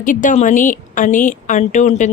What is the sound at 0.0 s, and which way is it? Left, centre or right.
A woman's voice, left.